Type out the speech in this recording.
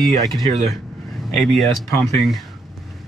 I could hear the ABS pumping.